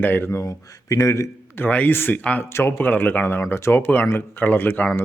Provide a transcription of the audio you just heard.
ഉണ്ടായിരുന്നു. പിന്നെ ഒരു റൈസ്, ആ ചുവപ്പ് കളറിൽ കാണുന്നത് കണ്ടോ, ചുവപ്പ് കളറിൽ കാണുന്നത്.